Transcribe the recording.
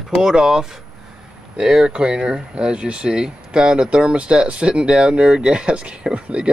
Pulled off the air cleaner, as you see. Found a thermostat sitting down there, a gasket with the